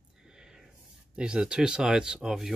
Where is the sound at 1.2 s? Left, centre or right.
Centre.